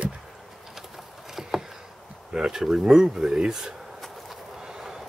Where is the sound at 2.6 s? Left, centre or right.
Centre.